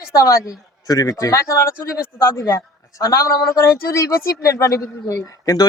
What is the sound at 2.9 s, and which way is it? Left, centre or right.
Speech, left.